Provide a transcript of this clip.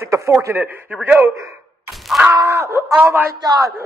Stick the fork in it. Here we go. Oh my god!